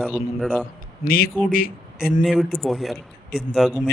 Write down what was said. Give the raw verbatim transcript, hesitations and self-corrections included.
ആകുന്നുണ്ടടാ. നീ കൂടി എന്നെ വിട്ടു പോയാൽ എന്താകും?